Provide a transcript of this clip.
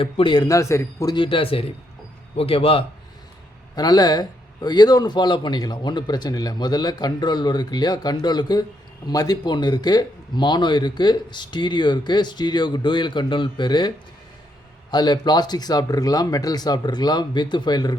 எப்படி இருந்தாலும் சரி, புரிஞ்சுக்கிட்டா சரி, ஓகேவா? அதனால் ஏதோ ஒன்று ஃபாலோ பண்ணிக்கலாம், ஒன்றும் பிரச்சனை இல்லை. முதல்ல கண்ட்ரோல் இருக்குது இல்லையா, கண்ட்ரோலுக்கு மதிப்பு ஒன்று இருக்குது, மானோ இருக்குது, ஸ்டீரியோ இருக்குது. ஸ்டீரியோவுக்கு டூயல் கண்ட்ரோல் பேர். அதில் பிளாஸ்டிக் சாஃப்ட் இருக்கலாம், மெட்டல் சாஃப்ட் இருக்கலாம், வித்து ஃபைல் இருக்கலாம்.